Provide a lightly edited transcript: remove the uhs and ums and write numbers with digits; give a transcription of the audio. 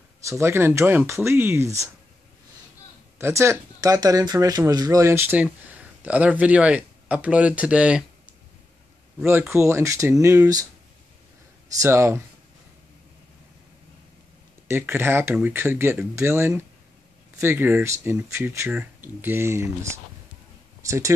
So like and enjoy them, please. That's it. Thought that information was really interesting. The other video I uploaded today, really cool, interesting news. So it could happen. We could get villain figures in future games. Stay tuned.